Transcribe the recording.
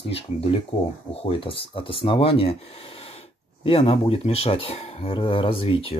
Слишком далеко уходит от основания, и она будет мешать развитию.